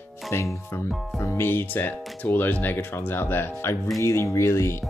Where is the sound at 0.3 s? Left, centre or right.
Left.